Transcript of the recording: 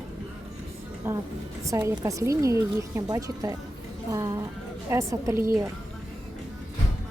Це якась лінія їхня, бачите, S-Atelier.